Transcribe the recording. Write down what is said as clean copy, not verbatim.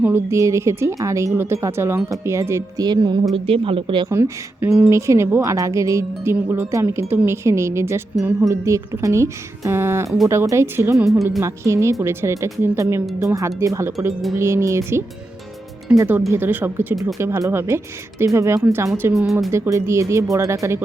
হলুদ দিয়ে রেখেছি। আর এইগুলোতে কাঁচা লঙ্কা, পেঁয়াজ দিয়ে নুন হলুদ দিয়ে ভালো করে এখন মেখে নেব। আর আগের এই ডিমগুলোতে আমি কিন্তু মেখে নিইনি, জাস্ট নুন হলুদ দিয়ে একটুখানি গোটা গোটাই ছিল, নুন হলুদ মাখিয়ে নিয়ে করেছি। আর এটা কিন্তু আমি একদম হাত দিয়ে ভালো করে গুলিয়ে নিয়েছি, যাতে ওর ভেতরে সব কিছু ঢোকে ভালোভাবে। তো এইভাবে এখন চামচের মধ্যে করে দিয়ে দিয়ে বড়ার আকারে।